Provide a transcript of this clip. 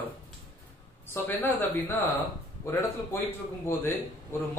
so அப்ப என்ன ஆகுது அப்படின்னா, ஒரு இடத்துல போயிட்டு இருக்கும்போது ஒரு